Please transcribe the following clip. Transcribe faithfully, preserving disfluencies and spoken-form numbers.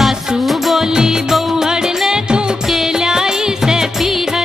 सासू बोली बहुहड़ ने तू के ल्याई से पीहर।